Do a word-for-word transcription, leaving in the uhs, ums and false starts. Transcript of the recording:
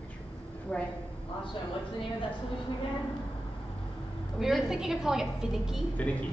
Right. Awesome. What's the name of that solution again? We were thinking of calling it Finicky. Finicky.